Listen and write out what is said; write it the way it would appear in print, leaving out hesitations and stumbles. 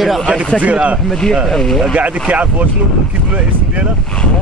هذيك الجزيرة المحمدية. كاع هذيك كيعرفوا شنو كيف الاسم ديالها.